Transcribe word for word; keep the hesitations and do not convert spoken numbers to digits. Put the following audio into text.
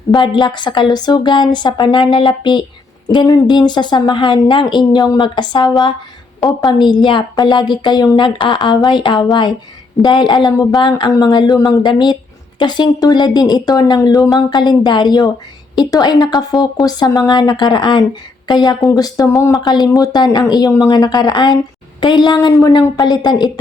Bad luck sa kalusugan, sa pananalapi, ganun din sa samahan ng inyong mag-asawa o pamilya. Palagi kayong nag-aaway-away. Dahil alam mo bang ang mga lumang damit, kasing tulad din ito ng lumang kalendaryo. Ito ay nakafocus sa mga nakaraan. Kaya kung gusto mong makalimutan ang iyong mga nakaraan, kailangan mo nang palitan ito.